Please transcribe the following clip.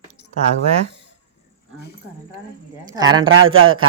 తాగవే. Current రాదు.